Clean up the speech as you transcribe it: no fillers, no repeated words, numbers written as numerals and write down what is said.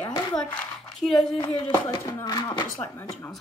I have like Cheetos in here just to let you know I'm not just like munching on.